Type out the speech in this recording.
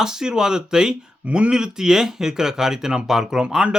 ஆசீர்வாதத்தை முன்னிறுத்தியே இருக்கிற காரியத்தை நாம் பார்க்கிறோம்.